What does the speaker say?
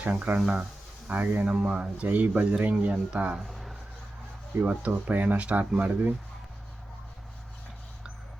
ಶಂಕರಣ್ಣ ಹಾಗೆ ನಮ್ಮ ಜೈ ಬಜರಂಗಿ ಅಂತ ಇವತ್ತು ಪಯಣ ಸ್ಟಾರ್ಟ್ ಮಾಡಿದ್ವಿ.